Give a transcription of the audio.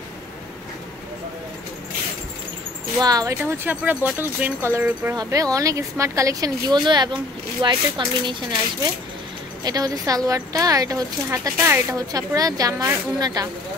Wow, এটা হচ্ছে আপনারা বটল গ্রিন কালারের উপর হবে। অনেক smart collection, yellow এবং হোয়াইটের কম্বিনেশনে আসবে। এটা হচ্ছে সালোয়ারটা, আর এটা হচ্ছে হাতাটা, আর এটা হচ্ছে আপনারা জামার ওড়নাটা।